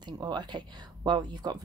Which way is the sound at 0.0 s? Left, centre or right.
Centre.